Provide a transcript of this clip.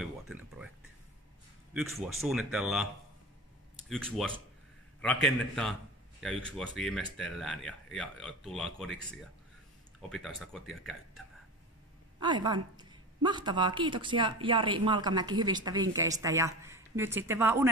Monivuotinen projekti. Yksi vuosi suunnitellaan, yksi vuosi rakennetaan ja yksi vuosi viimeistellään ja tullaan kodiksi ja opitaan sitä kotia käyttämään. Aivan. Mahtavaa. Kiitoksia Jari Malkamäki hyvistä vinkkeistä ja nyt sitten vaan.